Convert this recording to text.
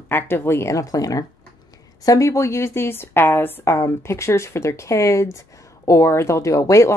actively in a planner. Some people use these as pictures for their kids, or they'll do a weight loss.